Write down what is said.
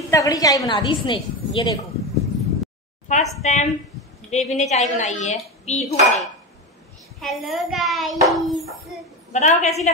तगड़ी चाय बना दी इसने, ये देखो। First time baby ने चाय बनाई है, पीहू ने। हेलो गाइस, बताओ कैसी लग।